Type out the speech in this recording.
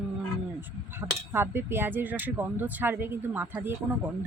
ভাববে পেঁয়াজের রসের গন্ধ ছাড়বে, কিন্তু মাথা দিয়ে কোনো গন্ধ।